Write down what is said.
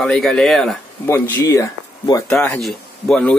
Fala aí, galera, bom dia, boa tarde, boa noite.